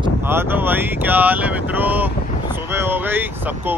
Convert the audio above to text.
हाँ तो भाई क्या हाल है मित्रों, सुबह हो गई, सबको।